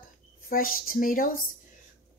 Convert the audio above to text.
Fresh tomatoes.